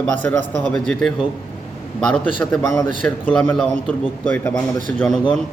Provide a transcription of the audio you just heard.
বাসের রাস্তা হবে, যেটাই হোক, ভারতের সাথে বাংলাদেশের খোলামেলা অন্তর্ভুক্ত, এটা বাংলাদেশের জনগণ।